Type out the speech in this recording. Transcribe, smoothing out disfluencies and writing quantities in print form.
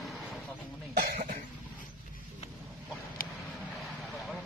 Langsung kuning.